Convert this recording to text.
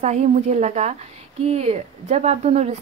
ही मुझे लगा कि जब आप दोनों।